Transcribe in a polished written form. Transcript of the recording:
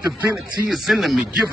Divinity is enemy. Give.